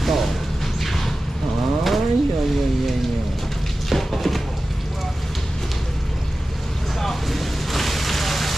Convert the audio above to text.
哎呦呦呦呦！